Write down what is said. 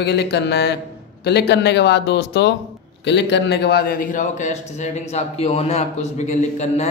Click करना है। Click करने के बाद दोस्तों, क्लिक करने के बाद ये दिख रहा हो कैश सेटिंग्स आपकी ऑन है, आपको उस पर क्लिक करना है।